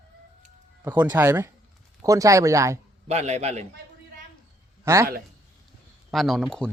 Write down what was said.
ไปคนชัยไหม คนชัยปะยาย บ้านอะไรบ้านอะไรนี่ ฮะ บ้านอะไร บ้านหนองน้ำขุน